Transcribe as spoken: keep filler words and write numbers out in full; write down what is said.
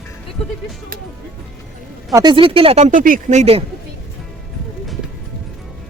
Ти куди пішов? А ти звідки? Там тупік, не йди.